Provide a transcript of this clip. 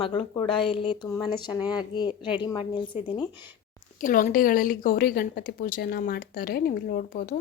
ಮಗಳು ಕೂಡ ಇಲ್ಲಿ ತುಂಬಾ ಚೆನ್ನಾಗಿ ರೆಡಿ ಮಾಡಿ ನಿಲ್ಲಿಸಿದ್ದೀನಿ. ಕೆಲವು ಅಂಗಡಿಗಳಲ್ಲಿ ಗೌರಿ ಗಣಪತಿ ಪೂಜೆನ ಮಾಡ್ತಾರೆ, ನೀವು ಇಲ್ಲಿ ನೋಡ್ಬೋದು.